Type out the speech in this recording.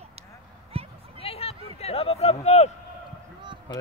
Brawo, bramkarz!